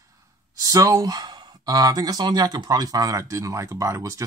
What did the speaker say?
So I think that's the only thing I can probably find that I didn't like about it was just